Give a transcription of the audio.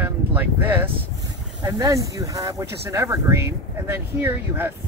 Like this, and then you have, which is an evergreen, and then here you have